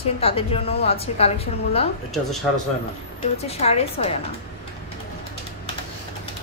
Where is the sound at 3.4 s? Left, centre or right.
Centre.